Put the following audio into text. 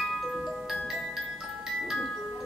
(no speech)